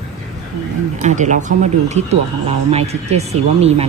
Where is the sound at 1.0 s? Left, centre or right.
Centre.